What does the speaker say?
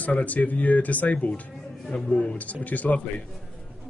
Personality of the Year Disabled Award, which is lovely.